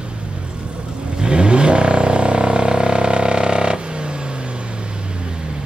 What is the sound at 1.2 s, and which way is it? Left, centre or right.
Vehicle, right.